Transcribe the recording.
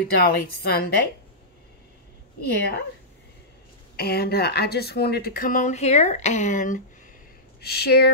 Dolly Sunday. Yeah. And I just wanted to come on here and share.